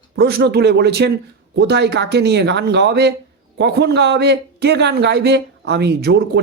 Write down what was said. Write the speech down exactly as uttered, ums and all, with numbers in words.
প্রশ্ন তুলে বলেছেন, কোথায় কাকে নিয়ে গান গাওয়াবে, কখন গাওয়াবে, কে গান গাইবে, আমি জোর করে।